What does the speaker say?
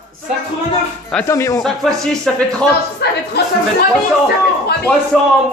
189. Attends, mais on. 5 x 6, ça fait 30. Ça fait 30. Ça fait 300. Ça fait 300.